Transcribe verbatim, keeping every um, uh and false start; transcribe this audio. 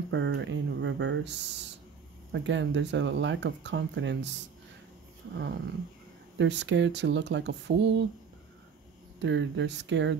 Emperor in reverse. Again, there's a lack of confidence. Um, they're scared to look like a fool. They're, they're scared.